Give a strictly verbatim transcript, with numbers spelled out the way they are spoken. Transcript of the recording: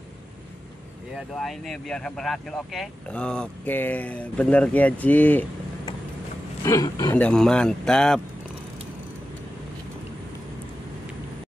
Ya, doa ini biar berhasil, oke? Oke, bener Ki Haji. Udah mantap.